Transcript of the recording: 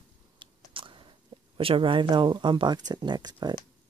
which arrived. I'll unbox it next, but